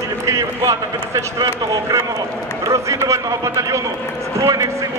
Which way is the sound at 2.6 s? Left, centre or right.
Right.